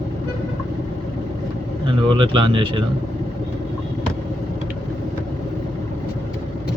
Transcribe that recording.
And ఓవర్లైట్లు on చేసేద్దాం.